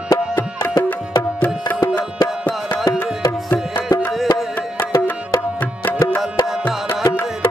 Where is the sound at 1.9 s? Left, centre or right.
Left.